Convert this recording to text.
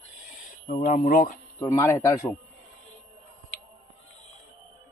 ওরা মুরগ তোর মারে হেতার সং।